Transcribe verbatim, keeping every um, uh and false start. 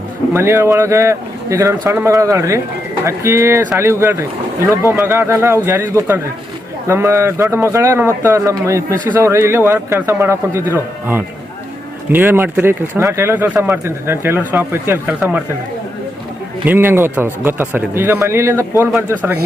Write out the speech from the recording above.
ಮನೆಯ ಒಳಗೆ ಈಗ ನನ್ನ ಸಣ್ಣ ಮಗಳ ಅದಾಳ್ರಿ, ಅಕ್ಕಿ ಸಾಲಿಗೆ ಹೋಗ್ಯಾಳ್ರಿ. ಇನ್ನೊಬ್ಬ ಮಗ ಅದಲ್ಲ, ಅವ್ ಗ್ಯಾರೇಜ್ಗೆ ಹೋಗ್ಕನ್ರಿ. ನಮ್ಮ ದೊಡ್ಡ ಮಗಳ ಮತ್ತು ನಮ್ಮ ಮಿಸ್ಸಸ್ ಅವ್ರು ಇಲ್ಲೇ ವರ್ಕ್ ಕೆಲಸ ಮಾಡಾಕ್ ಕುಂತಿದ್ರು. ಹಾಂ, ನೀವೇನು ಮಾಡ್ತೀರಿ ಕೆಲಸ? ನಾ ಟೈಲರ್ ಕೆಲಸ ಮಾಡ್ತೀನಿ ರೀ. ನಾನು ಟೈಲರ್ ಶಾಪ್ ಐತಿ, ಅಲ್ಲಿ ಕೆಲಸ ಮಾಡ್ತೀನಿ ರೀ. ನಿಮ್ಗೆ ಹೆಂಗೆ ಗೊತ್ತಾ ಗೊತ್ತಾ ಸರ್ ಇದು? ಈಗ ಮನೇಲಿಂದ ಫೋನ್ ಬಂತೀವಿ ಸರ್.